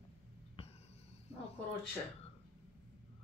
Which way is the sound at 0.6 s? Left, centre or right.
Left.